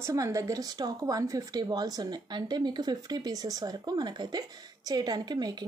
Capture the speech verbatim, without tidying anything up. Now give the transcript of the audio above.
మన దగ్గర stock one fifty balls ఉన్నాయి, అంటే మీకు ఫిఫ్టీ పీసెస్ వరకు మనకైతే చేయడానికి మేకింగ్.